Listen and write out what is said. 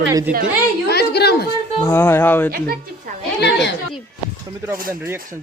લીધી હતી. 5 ગ્રામ જ. હા, એટલે તો મિત્રો, આ બધાને રિએક્શન.